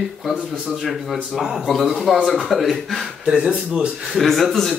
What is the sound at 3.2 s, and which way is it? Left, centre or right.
Speech, centre.